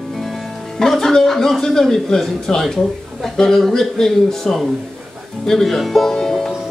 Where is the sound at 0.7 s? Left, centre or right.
Centre.